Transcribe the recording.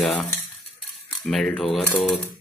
Melt होगा तो।